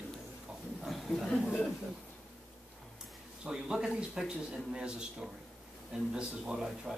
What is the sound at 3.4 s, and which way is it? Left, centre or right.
Speech, centre.